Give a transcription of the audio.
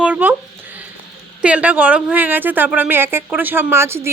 করব। তেলটা গরম হয়ে গেছে, তারপর আমি এক এক করে সব মাছ দিয়ে।